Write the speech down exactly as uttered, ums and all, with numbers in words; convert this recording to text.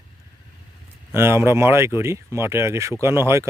আমরা মাড়াই করি, মাঠে আগে শুকানো হয়।